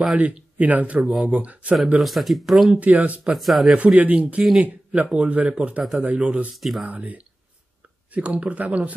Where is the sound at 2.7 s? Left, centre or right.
Right.